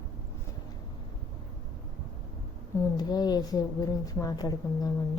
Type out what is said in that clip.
ముందుగా యోసేపు గురించి మాట్లాడుకుందామండి.